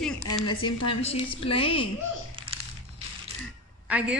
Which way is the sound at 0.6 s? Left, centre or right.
Centre.